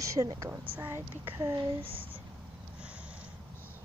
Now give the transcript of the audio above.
Shouldn't go inside because.